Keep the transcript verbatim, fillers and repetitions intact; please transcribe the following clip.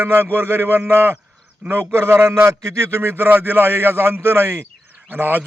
गोरगरिबांना, नोकरदारांना किती तुम्ही त्रास दिला आहे याचा अंत नाही. आणि अजून.